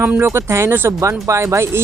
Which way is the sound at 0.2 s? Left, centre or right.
Right.